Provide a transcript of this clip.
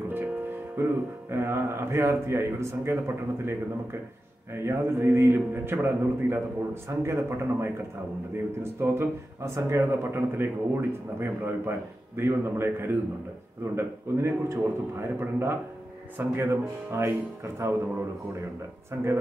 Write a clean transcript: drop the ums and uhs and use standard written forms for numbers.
കുറിച്ച് ഒരു അഭയാർത്ഥിയായി ഒരു സങ്കേത പട്ടണത്തിലേക്ക് നമുക്ക് യാതൊരു രീതിയിലും രക്ഷപ്പെടാൻ നിവൃത്തിയില്ലാത്തപ്പോൾ സങ്കേത പട്ടണമായി കർത്താവുണ്ട്. ദൈവത്തിന് സ്തോത്രം. ആ സങ്കേത പട്ടണത്തിലേക്ക് ഓടിച്ചെന്ന് അഭയം പ്രാപിപ്പാൻ ദൈവം നമ്മളെ കരുതുന്നുണ്ട്. അതുകൊണ്ട് ഒന്നിനെക്കുറിച്ച് ഓർത്തും ഭാരപ്പെടേണ്ട. സങ്കേതം ആയി കർത്താവ് നമ്മളോട് കൂടെയുണ്ട്. സങ്കേത.